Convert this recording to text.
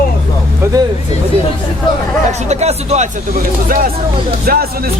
Подивимося, подивимося. Так що така ситуація, товариство. Зараз вони.